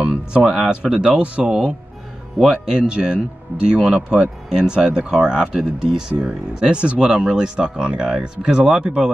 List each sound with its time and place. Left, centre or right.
0.0 s speech: centre
0.4 s speech: centre; by 1.4 s right
2.4 s speech: centre